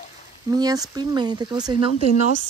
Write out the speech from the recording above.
Minhas pimentas, que vocês não têm noção.